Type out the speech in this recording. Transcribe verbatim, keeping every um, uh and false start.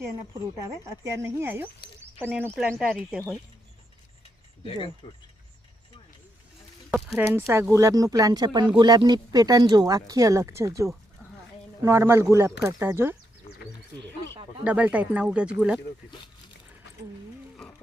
એના ફ્રૂટ આવે. અત્યારે નહીં આવ્યું, પણ એનું પ્લાન્ટ આ રીતે હોય. જો ફ્રેન્ડ્સ, આ ગુલાબનું પ્લાન્ટ છે, પણ ગુલાબની પેટર્ન જો આખી અલગ છે. જો, નોર્મલ ગુલાબ કરતાં જો ડબલ ટાઈપના ઉગે છે ગુલાબ.